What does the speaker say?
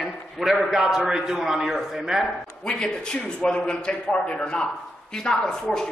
Whatever God's already doing on the earth. Amen? We get to choose whether we're going to take part in it or not. He's not going to force you.